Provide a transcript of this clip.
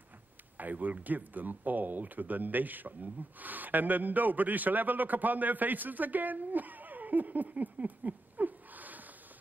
I will give them all to the nation, and then nobody shall ever look upon their faces again.